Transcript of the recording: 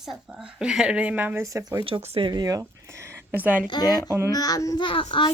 Sefo. Reymen ve Sefo'yu çok seviyor. Özellikle onun Ben de.